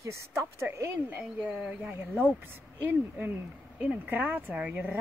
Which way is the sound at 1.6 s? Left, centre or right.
Centre.